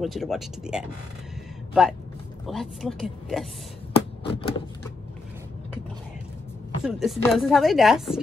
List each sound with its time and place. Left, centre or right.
0.0 s speech: centre
3.9 s a sound: centre
6.8 s speech: centre